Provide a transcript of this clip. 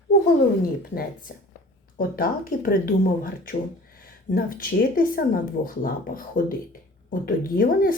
У головні пнеться. Отак і придумав Гарчун навчитися на двох лапах ходити. Отоді вони